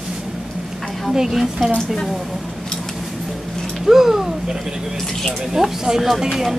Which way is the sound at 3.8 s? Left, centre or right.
Centre.